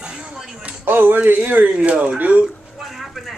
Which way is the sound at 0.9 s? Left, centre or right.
Right.